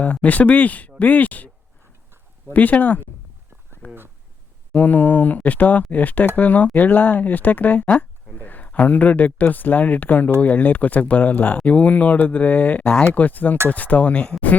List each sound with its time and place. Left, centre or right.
0.0 s speech: left
2.5 s speech: left
3.8 s a sound: left
4.7 s speech: left